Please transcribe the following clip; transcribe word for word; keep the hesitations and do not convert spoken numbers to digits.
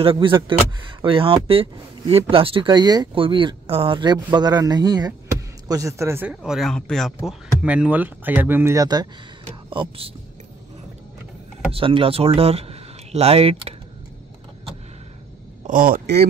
रख भी सकते हो। और यहाँ पे ये प्लास्टिक का ही है, कोई भी रेप वगैरह नहीं है, कुछ इस तरह से। और यहाँ पे आपको manual I R B मिल जाता है। अब sunglass holder, light और ये।